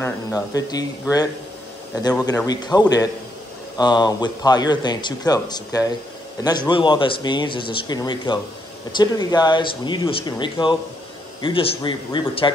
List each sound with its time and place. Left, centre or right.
0.0 s speech: centre